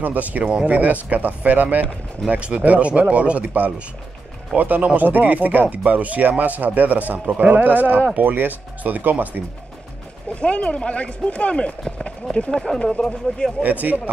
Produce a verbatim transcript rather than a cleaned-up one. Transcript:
Ρίχνοντας χειροβομβίδες, καταφέραμε να εξουδετερώσουμε πολλούς αντιπάλους. Όταν όμως αντιλήφθηκαν την παρουσία μας, αντέδρασαν, προκαλώντας απώλειες στο δικό μας team. Πεθάνω ρε μαλάκες, πού πάμε; Και τι θα κάνουμε, θα τον αφήσουμε εκεί αφού Έτσι.